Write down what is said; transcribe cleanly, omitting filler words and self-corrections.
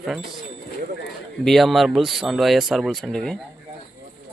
Friends, BMR bulls and YSR bulls అండి ఇవి.